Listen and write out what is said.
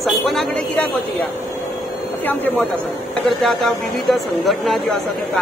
सनपना कडेन कित्याक वचया अशें आमचें मत आसा. करता आतां विविध संघटना ज्यो आसा त्यो.